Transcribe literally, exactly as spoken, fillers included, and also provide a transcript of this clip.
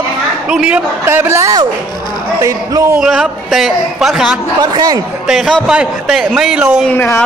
ลูกนี้ครับเตะไปแล้ว ติดลูกแล้วครับ เตะฟัดขาฟัดแข้งเตะเข้าไป เตะไม่ลงนะครับ